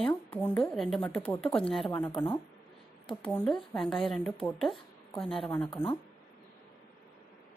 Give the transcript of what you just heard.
பூண்டு ரெண்டு மட்டும் போட்டு கொஞ்சம் நேரம் வணக்கணும். இப்போ பூண்டு வெங்காயம் ரெண்டும் போட்டு கொஞ்ச நேரம் வணக்கணும்.